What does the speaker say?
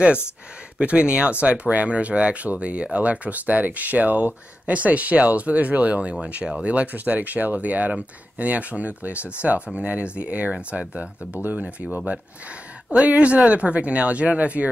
Exists between the outside parameters, or actually the electrostatic shell. I say shells, but there's really only one shell. The electrostatic shell of the atom and the actual nucleus itself. I mean, that is the air inside the balloon, if you will. But here's another perfect analogy. I don't know if